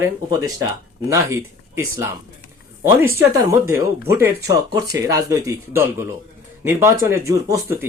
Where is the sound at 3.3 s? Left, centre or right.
Centre.